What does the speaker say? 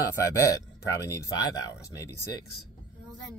I bet. Probably need 5 hours, maybe 6. Well, then.